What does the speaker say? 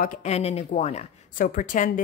And an iguana. So pretend